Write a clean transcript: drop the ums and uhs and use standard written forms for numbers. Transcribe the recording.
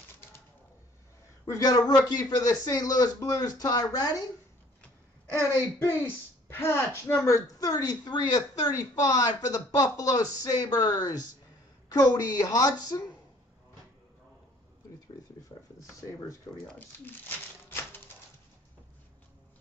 We've got a rookie for the St. Louis Blues, Ty Rattie. And a base patch number 33 of 35 for the Buffalo Sabres, Cody Hodgson. 33 of 35 for the Sabres, Cody Hodgson.